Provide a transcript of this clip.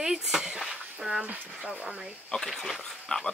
Niet. Maar valt wel mee. Oké, gelukkig. Nou, wat